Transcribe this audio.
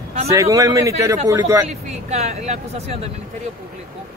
Según el Ministerio Público, ¿cómo califica la acusación del Ministerio Público?